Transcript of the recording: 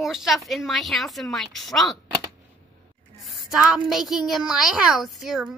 More stuff in my house in my trunk. Stop making in my house. You're